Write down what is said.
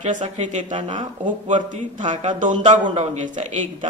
साखळीत येताना हुकवरती धागा दोनदा गुंडाळून घ्यायचा, एकदा.